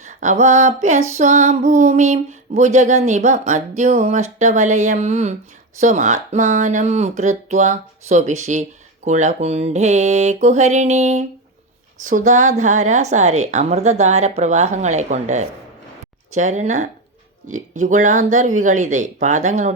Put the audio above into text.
അവാപ്യ സ്വാം ഭൂമിം ഭുജഗനിഭമദ്യുമഷ്ടവലയം സ്വമാത്മാനം കൃത്വാ സ്വപിഷി കുളകുണ്ഠേ കുഹരിണി. സുധാധാരാസാരെ അമൃതധാര പ്രവാഹങ്ങളെ കൊണ്ട്. ചരണ യുഗളാന്തർവിഗളിതൈ പാദങ്ങളുടെ.